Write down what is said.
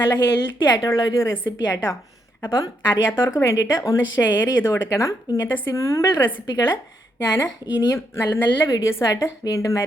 നല്ല ഹെൽത്തി ആയിട്ടുള്ള ഒരു റെസിപ്പി ആട്ടോ. അപ്പം അറിയാത്തവർക്ക് വേണ്ടിയിട്ട് ഒന്ന് ഷെയർ ചെയ്ത് കൊടുക്കണം. ഇങ്ങനത്തെ സിമ്പിൾ റെസിപ്പികൾ ഞാൻ ഇനിയും നല്ല നല്ല വീഡിയോസുമായിട്ട് വീണ്ടും വരാം.